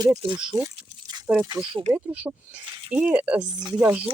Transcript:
Перетрушу, витрушу і зв'яжу.